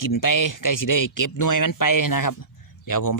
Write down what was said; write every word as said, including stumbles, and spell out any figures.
กินไปใกล้สิได้เก็บหน่วยมันไปนะครับ เดี๋ยวผม